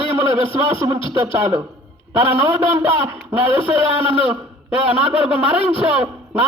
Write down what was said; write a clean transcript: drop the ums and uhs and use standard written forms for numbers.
హృదయములో విశ్వాసం ఉంచితే చాలు. తన నోటంట నా యేసయ్యా నన్ను నా కొరకు మరణించావు, నా